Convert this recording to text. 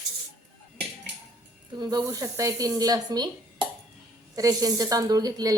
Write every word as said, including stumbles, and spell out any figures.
तुम्ही बघू शकताय, तीन ग्लास मी रेशनचे तांदूळ घेतलेले.